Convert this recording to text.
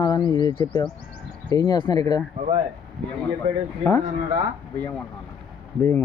అని చెప్పావు. ఏం చేస్తున్నారు ఇక్కడ? బియ్యం. బియ్యం. బియ్యం.